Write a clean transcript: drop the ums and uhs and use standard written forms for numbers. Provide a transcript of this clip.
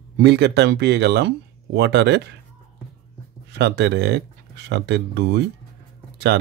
মিল্কেরটা আমি পেয়ে গেলাম, ওয়াটারের 7-এর 1, 7-এর 2, 4।